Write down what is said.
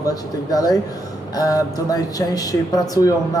i tak dalej, to najczęściej pracują.